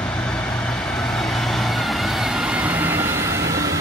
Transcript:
(no speech)